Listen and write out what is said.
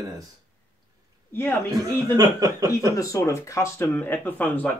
Is. Yeah, I mean, even the sort of custom Epiphones like